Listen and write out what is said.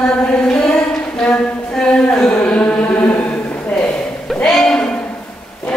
둘, 셋, 넷.